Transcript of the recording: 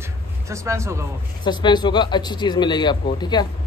Suspense होगा वो, suspense होगा, अच्छी चीज़ मिलेगी आपको, ठीक है।